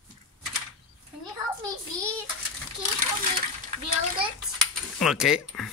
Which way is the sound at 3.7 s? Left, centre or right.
Centre.